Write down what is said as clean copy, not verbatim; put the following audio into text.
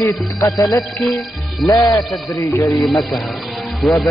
قتلتك لا تدري جريمتها.